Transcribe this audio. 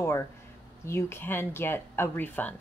You can get a refund.